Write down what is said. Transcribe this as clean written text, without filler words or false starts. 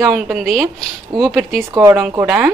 ఉంటుంది ఊపిరి తీసుకోవడం కూడా.